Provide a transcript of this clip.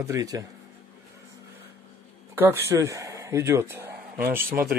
Смотрите, как все идет. Значит, смотрите.